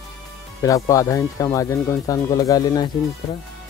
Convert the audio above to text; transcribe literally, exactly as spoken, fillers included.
फिर आपको आधा इंच का मार्जिन को निशान को लगा लेना है इसी तरह।